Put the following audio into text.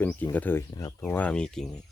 เป็นกิ่งกระเทยนะครับ เพราะว่ามีกิ่ง